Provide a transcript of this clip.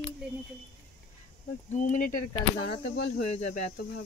2 মিনিটের কাজ, দাঁড়াতে বল, হয়ে যাবে। এত ভাব।